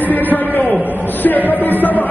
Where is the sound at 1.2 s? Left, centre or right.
Left.